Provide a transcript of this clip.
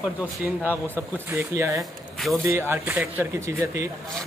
पर जो सीन था वो सब कुछ देख लिया है, जो भी आर्किटेक्चर की चीज़ें थी।